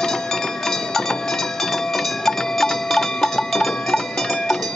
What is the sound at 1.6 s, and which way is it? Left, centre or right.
Music, centre.